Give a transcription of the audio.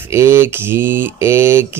एक ही एक।